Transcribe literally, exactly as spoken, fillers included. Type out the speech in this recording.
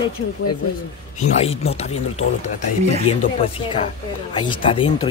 El hueso. Si no, ahí no está viendo todo lo que está despidiendo, pues, hija. Ahí está dentro.